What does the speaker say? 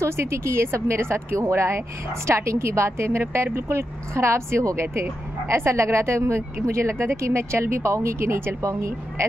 सोचती थी कि ये सब मेरे साथ क्यों हो रहा है। स्टार्टिंग की बात है, मेरे पैर बिल्कुल ख़राब से हो गए थे, ऐसा लग रहा था, मुझे लगता था कि मैं चल भी पाऊँगी कि नहीं चल पाऊँगी।